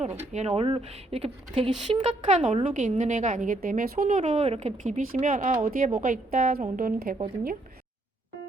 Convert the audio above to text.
얘는 얼룩, 이렇게 되게 심각한 얼룩이 있는 애가 아니기 때문에 손으로 이렇게 비비시면 아, 어디에 뭐가 있다 정도는 되거든요.